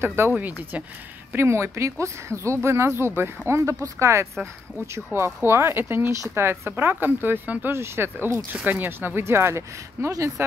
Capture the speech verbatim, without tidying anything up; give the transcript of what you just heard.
Тогда увидите. Прямой прикус, зубы на зубы. Он допускается у чихуахуа, это не считается браком, то есть он тоже считается лучше, конечно, в идеале. Ножницы.